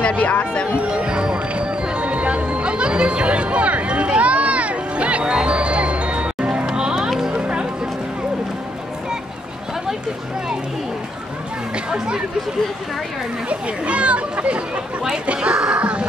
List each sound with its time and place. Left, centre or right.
0.1 s speech: left
0.8 s music: right
7.0 s music: centre
7.3 s music: right
11.7 s speech: right
13.5 s a child's voice: right
15.3 s speech: centre
15.8 s music: right